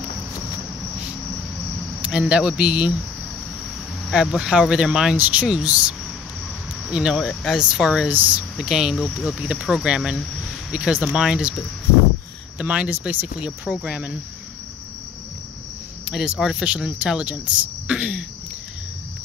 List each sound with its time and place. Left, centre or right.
2.0 s speech: centre
4.1 s speech: centre
5.1 s speech: right; by 8.1 s centre
8.1 s speech: right
8.5 s speech: centre
9.8 s speech: centre
12.5 s speech: right
16.1 s speech: centre